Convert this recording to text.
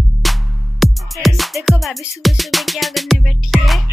Friends देखो भाभी सुबह सुबह क्या करने बैठी है।